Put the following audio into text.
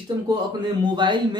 System को अपने mobile में।